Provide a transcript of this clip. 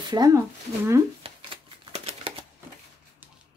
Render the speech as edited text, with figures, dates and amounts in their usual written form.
Flamme.